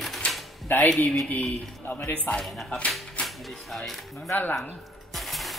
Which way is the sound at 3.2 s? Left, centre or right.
Centre.